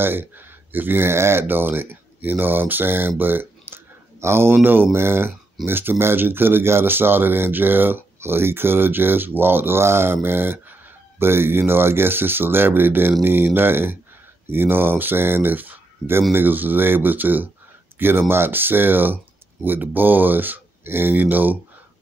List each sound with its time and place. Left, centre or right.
0.0 s speech: right